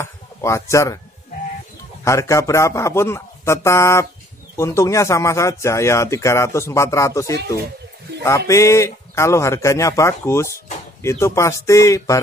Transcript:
Wajar. Harga berapapun tetap untungnya sama saja ya, 300-400 itu. Tapi kalau harganya bagus, itu pasti.